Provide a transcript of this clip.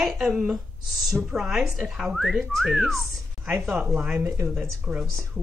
I am surprised at how good it tastes. I thought lime, ew, that's gross.